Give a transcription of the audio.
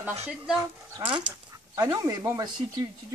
Marcher dedans. Hein? Ah non, mais bon, bah, si tu.